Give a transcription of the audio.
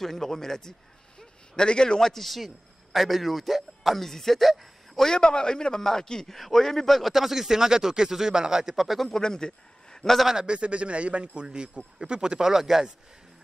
Nini bakomela ti naleki elongwa ti Chine, ayebani lelo te, amusicien te. Oyebaka, oyembi na bamarki, oyembi otanga soki 54 orchestre, ozoyebanaka te. Papa, ekomi problème te. Nga azaka na BCBG, me nayebani koleko. Et puis porte parole ya gaz.